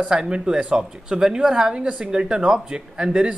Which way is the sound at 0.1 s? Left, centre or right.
Centre.